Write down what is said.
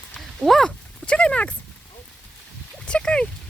Ło! Uciekaj, Max! Uciekaj!